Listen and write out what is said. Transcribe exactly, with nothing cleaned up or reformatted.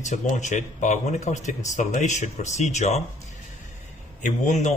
To launch it, but when it comes to installation procedure, it will not.